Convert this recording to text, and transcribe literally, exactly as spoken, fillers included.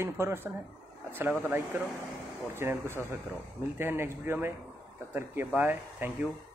Information है। अच्छा लगा तो लाइक करो और चैनल को सब्सक्राइब करो। मिलते हैं नेक्स्ट वीडियो में, तब तक के bye, thank you.